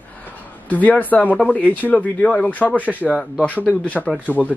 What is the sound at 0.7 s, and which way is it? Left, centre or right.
Speech, centre.